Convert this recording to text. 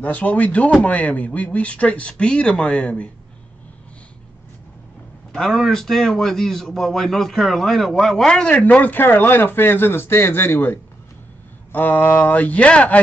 That's what we do in Miami. We straight speed in Miami. I don't understand why North Carolina, why are there North Carolina fans in the stands anyway? Yeah, I